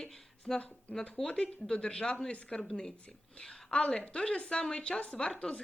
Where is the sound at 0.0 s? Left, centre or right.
Centre.